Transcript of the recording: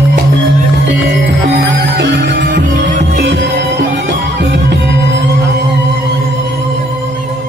(no speech)